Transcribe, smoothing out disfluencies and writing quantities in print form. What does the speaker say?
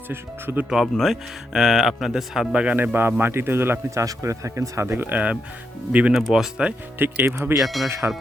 শুধু টব নয়, আপনাদের ছাদ বাগানে বা মাটিতে যদি আপনি চাষ করে থাকেন ছাদে বিভিন্ন বস্তায়, ঠিক এইভাবেই আপনারা সার।